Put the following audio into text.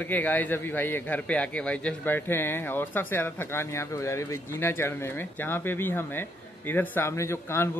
Okay guys, अभी भाई ये घर पे आके भाई जस्ट बैठे हैं और सबसे ज़्यादा थकान यहाँ पे हो जा रही है भाई जीना चढ़ने में। जहाँ पे भी हम हैं इधर सामने जो कानपुर।